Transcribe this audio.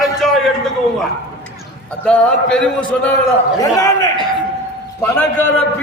எடுத்துக்கோங்க. அதான் பெரியவங்க சொன்னாங்களா, என்னன்னு? பணக்கார.